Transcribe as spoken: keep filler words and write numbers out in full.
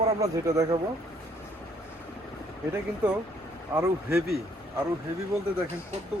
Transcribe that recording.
আমরা যেটা দেখাবো, এটা কিন্তু আরো হেভি, আরো হেভি বলতে দেখেন কত।